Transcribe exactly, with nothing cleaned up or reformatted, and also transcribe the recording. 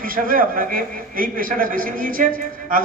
হিসাবে আপনাকে এই পেশাটা বেছে নিয়েছেন।